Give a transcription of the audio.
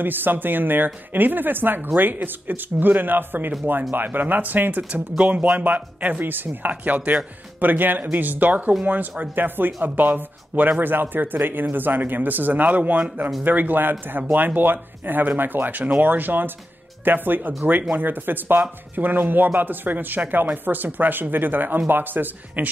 Be something in there. And even if it's not great, it's good enough for me to blind buy. But I'm not saying to go and blind buy every Issey Miyake out there. But again, these darker ones are definitely above whatever is out there today in the designer game. This is another one that I'm very glad to have blind bought and have it in my collection. Noirgent, definitely a great one here at the Fit Spot. If you want to know more about this fragrance, check out my first impression video that I unboxed this and